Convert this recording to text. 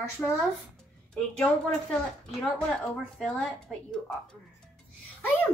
Marshmallows, and you don't want to fill it, you don't want to overfill it, but you are. I am.